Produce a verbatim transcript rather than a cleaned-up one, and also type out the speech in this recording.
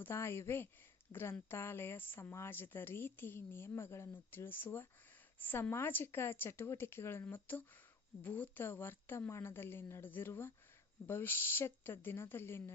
ಸಮುದಾಯವೇ ಗ್ರಂಥಾಲಯ. ಸಮಾಜದ ರೀತಿ ನಿಯಮಗಳನ್ನು ತಿಳಿಸುವ, ಸಾಮಾಜಿಕ ಚಟುವಟಿಕೆಗಳನ್ನು ಮತ್ತು ಭೂತ ವರ್ತಮಾನದಲ್ಲಿ ನಡೆದಿರುವ, ಭವಿಷ್ಯತ್ ದಿನದಲ್ಲಿ.